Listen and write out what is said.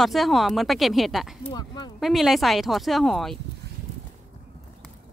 อดเสื้อห่อเหมือนไปเก็บเห็ดอะ หมวกมั่ง ไม่มีอะไรใส่ถอดเสื้อห่ออีก